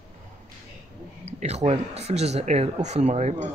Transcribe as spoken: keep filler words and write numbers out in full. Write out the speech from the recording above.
الاخوان في الجزائر وفي المغرب.